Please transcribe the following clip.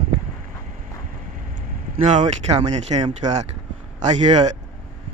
No, it's coming, it's Amtrak. I hear it.